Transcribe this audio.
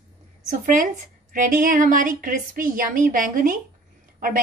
So friends, ready है हमारी crispy yummy बैंगनी। और।